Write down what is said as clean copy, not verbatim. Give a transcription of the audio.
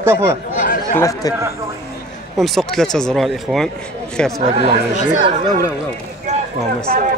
أخويا الله يخطيك. ومسوق 3 زروع الاخوان، خير تبارك الله موجود. اللهم.